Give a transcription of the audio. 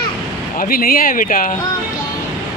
अभी नहीं आया बेटा।